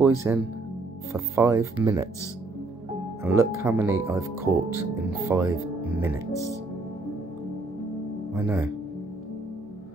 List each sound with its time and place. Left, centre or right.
0.0 s speech: centre
3.2 s speech: centre
6.3 s speech: centre
8.3 s speech: centre